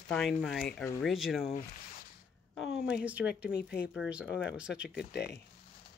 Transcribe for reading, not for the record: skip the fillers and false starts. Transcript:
Find my original, oh, my hysterectomy papers. Oh, that was such a good day.